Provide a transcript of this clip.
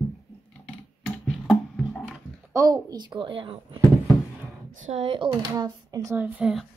Oh, he's got it out. So all we have inside of here.